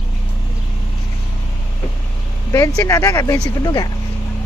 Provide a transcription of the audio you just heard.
Bensin ada nggak? Bensin penuh nggak?